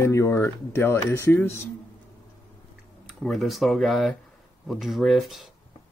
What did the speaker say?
In your Dell issues, where this little guy will drift.